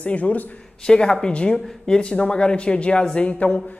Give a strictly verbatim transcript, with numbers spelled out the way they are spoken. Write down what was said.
Sem juros, chega rapidinho e eles te dão uma garantia de A a Z, então.